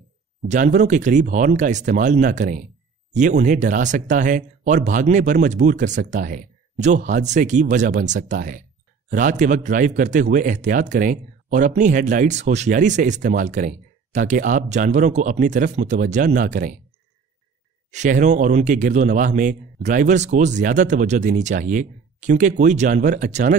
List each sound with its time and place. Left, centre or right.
0.5 s speech: right
17.9 s speech: right